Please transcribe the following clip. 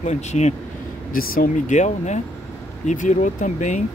Plantinha de São Miguel, né? E virou também.